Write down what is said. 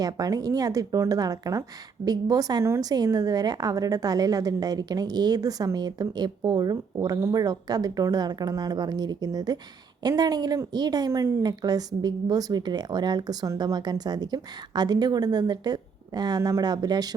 ക്യാപ്പാണ്. ഇനി അത് ഇട്ടുകൊണ്ട് നടക്കണം. Big boss announce ചെയ്യുന്നത് വരെ അവരുടെ തലയിൽ അതുണ്ടായിരിക്കണം. ഏത് സമയത്തും എപ്പോഴും ഉറങ്ങുമ്പോഴൊക്കെ അതിട്ടുകൊണ്ട് നടക്കണം എന്നാണ് പറഞ്ഞിരിക്കുന്നത്. എന്താണെങ്കിലും ഈ diamond necklace big boss വീട്ടിലെ ഒരാൾക്ക് സ്വന്തമാക്കാൻ സാധിക്കും. അതിന്റെ കൂടെ നിന്നിട്ട് നമ്മുടെ അഭിലാഷ്.